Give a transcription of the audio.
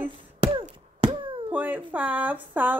0.5 salt.